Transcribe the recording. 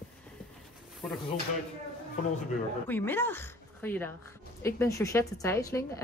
Voor de gezondheid van onze burger. Goedemiddag. Goeiedag. Ik ben Georgette Tijsseling.